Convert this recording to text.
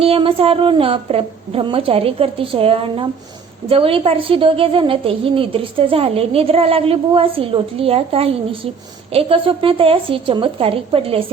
नियम सारून ब्रह्मचारी करती शयन. जवळी पारशी दोघे जण तेही निद्रिस्त झाले. निद्रा लागली बुवासी, लोटली या काही निशी. एक स्वप्न तयासी चमत्कारिक पडले.